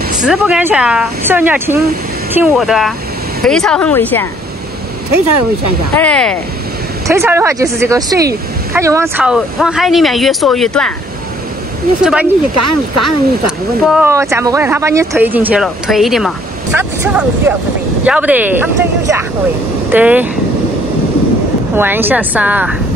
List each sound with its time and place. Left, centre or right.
0.2 s speech: centre
5.9 s speech: centre
7.1 s speech: centre
12.0 s speech: centre
12.5 s speech: right
13.8 s speech: centre
21.7 s speech: centre